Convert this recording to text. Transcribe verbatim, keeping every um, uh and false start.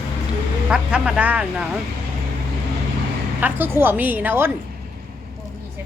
ผัดธรรมดานะ ผัดคือขั่วมีนะอ้น บ่มีใช่.